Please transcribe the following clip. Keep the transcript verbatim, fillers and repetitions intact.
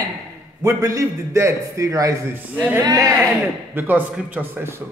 We believe the dead still rises. Amen. Because scripture says so.